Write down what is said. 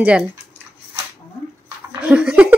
ବ୍ରିଞ୍ଜାଲ।